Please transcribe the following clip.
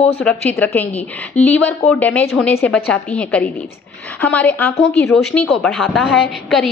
को सुरक्षित रखेंगी, लीवर को डैमेज होने से बचाती हैं करी लीव्स। हमारे आंखों की रोशनी को बढ़ाता है करी।